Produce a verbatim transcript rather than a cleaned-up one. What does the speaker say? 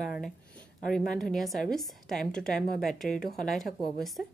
কাৰণে। আৰু ইমান ধুনীয়া service, time to time মই বেটেৰীটো সলাই থাকোঁ অৱশ্যে।